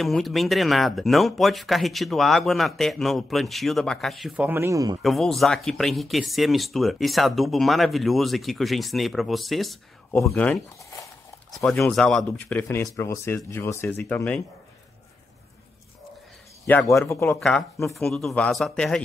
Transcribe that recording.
Muito bem drenada. Não pode ficar retido água no plantio do abacate de forma nenhuma. Eu vou usar aqui para enriquecer a mistura esse adubo maravilhoso aqui que eu já ensinei para vocês, orgânico. Vocês podem usar o adubo de preferência para vocês, de vocês aí também. E agora eu vou colocar no fundo do vaso a terra aí.